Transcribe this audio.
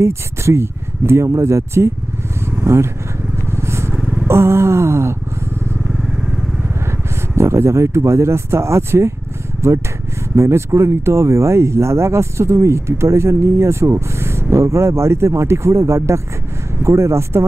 NH3 দিয়ে আমরা যাচ্ছি। আর জায়গায় জায়গায় একটু বাজে রাস্তা আছে, বাট ম্যানেজ করে নিতে হবে ভাই। লাদাখ আসছো তুমি, প্রিপারেশন নিয়ে আসো। দরকার হয় বাড়িতে মাটি খুঁড়ে গাড্ডা করে রাস্তা।